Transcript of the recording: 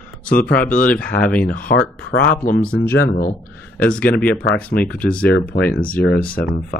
So the probability of having heart problems in general is going to be approximately equal to 0.075.